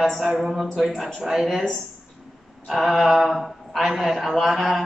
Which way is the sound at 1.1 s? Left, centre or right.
Centre.